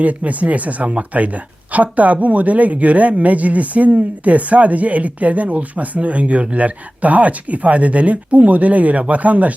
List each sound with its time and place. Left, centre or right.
0.0 s speech: right